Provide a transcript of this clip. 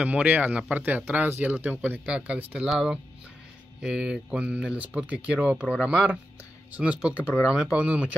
Memoria en la parte de atrás, ya lo tengo conectada acá de este lado, con el spot que quiero programar. Es un spot que programé para unos muchachos.